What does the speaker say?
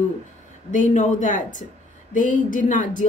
They know that they did not deal.